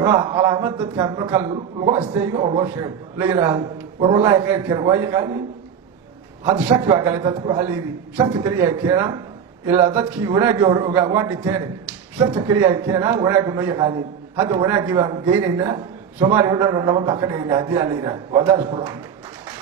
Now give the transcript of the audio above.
Calaamad dadkan marka lagu asteeyo oo loo sheego, la yidhaahdo, "War wallaahi khayrkeena waa yaqaaniin." Hadda shaki baa galay dadka. Waxaa la yidhi sharta keliya ay keenaan, ilaa dadkii wanaaggii hore ogaa waa dhinteene, sharta keliya ay keenaan, wanaagga ma yaqaaniin. Hadda wanaaggii baan geynaynaa, Soomaaliya o dhanna nabad baan ka dhigaynaa haddii aan la yidhahdo. Waa daas ku raacno.